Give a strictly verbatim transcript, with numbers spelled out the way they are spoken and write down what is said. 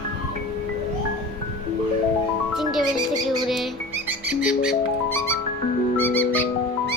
তিনটে বেল থেকে উড়ে।